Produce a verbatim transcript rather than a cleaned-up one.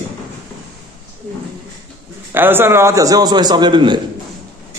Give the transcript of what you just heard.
Yəni sən rahat yaz, onu sonra hesablaya bilmir.